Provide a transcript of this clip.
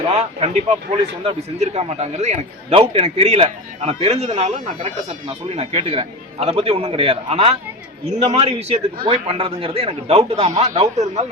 கண்டிப்பா போலீஸ் வந்து அப்படி செஞ்சிருக்க மாட்டாங்கிறது எனக்கு டவுட், எனக்கு தெரியல. ஆனா தெரிஞ்சதுனால நான் கலெக்டர் சார் நான் சொல்லி நான் கேட்டுக்கிறேன். அதை பத்தி ஒன்றும் கிடையாது. ஆனா இந்த மாதிரி விஷயத்துக்கு போய் பண்றதுங்கிறது எனக்கு டவுட் தான்மா. டவுட் இருந்தாலும்.